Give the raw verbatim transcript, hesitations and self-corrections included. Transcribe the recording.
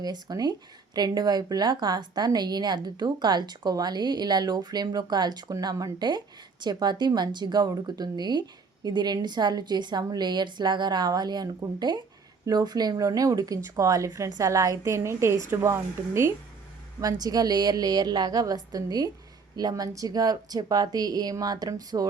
వేసుకొని రెండు వైపులా కాస్త నెయ్యిని అద్దుతూ కాల్చుకోవాలి. ఇలా లో ఫ్లేమ్లో కాల్చుకున్నామంటే చపాతీ మంచిగా ఉడుకుతుంది. ఇది రెండుసార్లు చేసాము, లేయర్స్ లాగా రావాలి అనుకుంటే లో ఫ్లేమ్లోనే ఉడికించుకోవాలి ఫ్రెండ్స్. అలా అయితేనే టేస్ట్ బాగుంటుంది, మంచిగా లేయర్ లేయర్ లాగా వస్తుంది. ఇలా మంచిగా చపాతీ ఏమాత్రం సో.